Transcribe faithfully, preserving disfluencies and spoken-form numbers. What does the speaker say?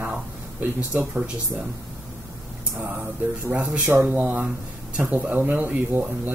But you can still purchase them. Uh, there's Wrath of Ashardalon, Temple of Elemental Evil, and